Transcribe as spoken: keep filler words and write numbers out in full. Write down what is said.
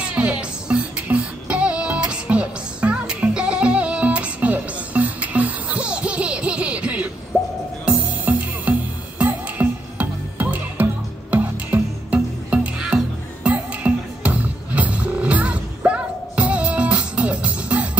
Hips, hips, hips, hips, hips, hip, hip, hip. Hips.